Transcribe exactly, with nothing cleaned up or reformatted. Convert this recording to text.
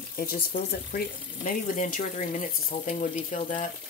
It just fills up pretty, maybe within two or three minutes this whole thing would be filled up.